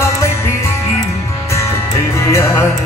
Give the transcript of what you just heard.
Maybe you, maybe I.